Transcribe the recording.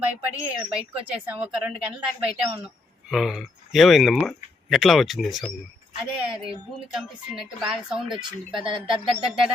భయపడి బయటకు వచ్చేసాం. ఒక 2 గంటల దాకా బయటే ఉన్నాం. ఏమైందమ్మా? ఎట్లా వచ్చింది సౌండ్? అదే అది భూమి కంపిస్తున్నట్టు బాగా సౌండ్ వచ్చింది. దడ దడ దడ.